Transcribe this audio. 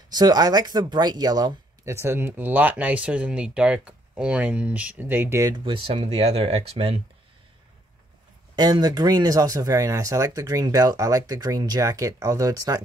So I like the bright yellow. It's a lot nicer than the dark orange they did with some of the other X-Men. And the green is also very nice. I like the green belt. I like the green jacket, although it's not